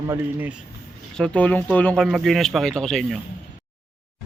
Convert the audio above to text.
Malinis. So tulong-tulong kami maglinis, pakita ko sa inyo.